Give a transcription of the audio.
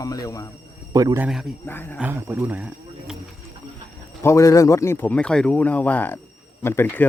ความเร็วมาครับ เปิดดูได้ไหมครับพี่ ได้ได้ เปิดดูหน่อยฮะ เพราะว่าเรื่องรถนี่ผมไม่ค่อยรู้นะว่ามันเป็นเครื่อง